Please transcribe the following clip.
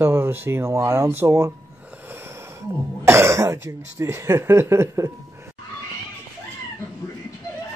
I've ever seen a lie on someone. I jinxed it.